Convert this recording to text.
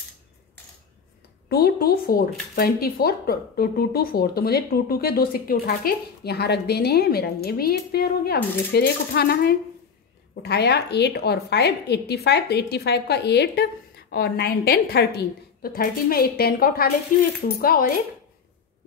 2 2 4 24 2 2 2 4। तो मुझे 2 2 के दो सिक्के उठा के यहाँ रख देने हैं। मेरा ये भी एक पेयर हो गया। अब मुझे फिर एक उठाना है, उठाया 8 और 5 85, तो 85 का 8 और 9 10 13, तो 13 में एक 10 का उठा लेती हूँ, एक 2 का और एक।